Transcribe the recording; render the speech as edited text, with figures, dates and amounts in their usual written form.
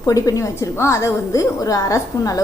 பொடி பண்ணி வச்சுருக்கோம். அதை வந்து ஒரு அரை ஸ்பூன் அளவு.